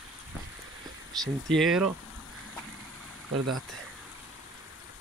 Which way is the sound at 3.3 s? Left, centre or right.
Right.